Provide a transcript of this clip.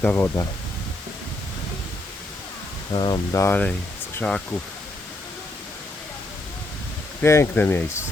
Ta woda. Tam dalej, z krzaków. Piękne miejsce.